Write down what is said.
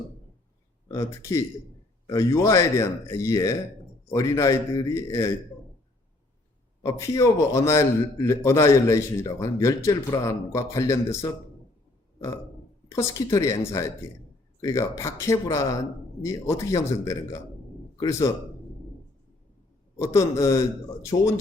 특히 유아에 대한 이해, 어린아이들이 fear of annihilation이라고 하는 멸절 불안과 관련돼서 persecutory anxiety, 그러니까 박해 불안이 어떻게 형성되는가. 그래서 어떤 좋은